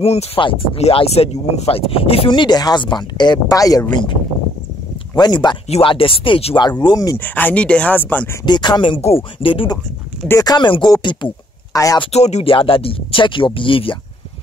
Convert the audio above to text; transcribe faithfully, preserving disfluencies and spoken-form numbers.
Won't fight. Yeah, I said you won't fight. If you need a husband, uh, buy a ring. When you buy, you are the stage, you are roaming. I need a husband. They come and go. They do. They come and go, people. I have told you the other day, check your behavior.